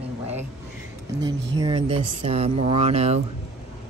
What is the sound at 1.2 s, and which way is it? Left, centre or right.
Speech, centre.